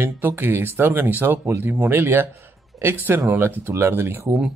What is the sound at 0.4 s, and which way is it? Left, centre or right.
Speech, right.